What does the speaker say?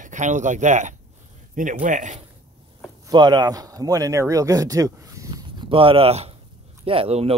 Kind of looked like that. And it went. But it went in there real good too. But yeah, a little no.